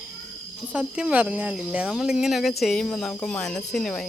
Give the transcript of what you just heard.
സത്യം പറഞ്ഞാലില്ലേ, നമ്മളിങ്ങനെയൊക്കെ ചെയ്യുമ്പോൾ നമുക്ക് മനസ്സിന്.